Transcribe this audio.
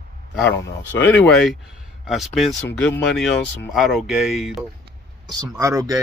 I don't know. So anyway, I spent some good money on some Autogage.